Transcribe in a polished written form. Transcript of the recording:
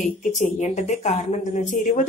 Bake ചെയ്യേണ്ടത്. കാരണം എന്താണെന്ന് വെച്ചാൽ 20